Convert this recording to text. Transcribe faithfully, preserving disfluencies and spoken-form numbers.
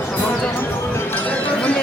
Tamam canım.